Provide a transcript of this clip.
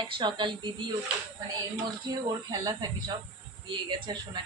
এক সকাল দিদি মানে এর মধ্যে ওর খেলা থাকে সব দিয়ে গেছে, আর সোনা।